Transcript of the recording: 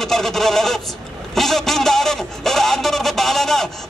तर्कतिर लगोस्। हिजो दिन दहाडै एउटा आन्दोलनको बहानामा।